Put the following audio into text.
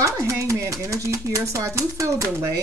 A lot of hangman energy here, so I do feel delay.